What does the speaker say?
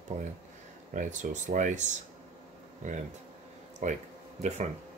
Point, right? So slice and like different.